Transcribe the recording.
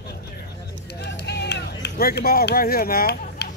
Break him off right here now.